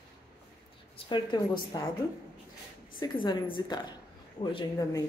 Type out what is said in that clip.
Espero que tenham gostado. Se quiserem visitar o agendamento.